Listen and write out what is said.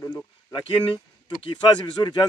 Lakini tukihifadhi vizuri vyanzo.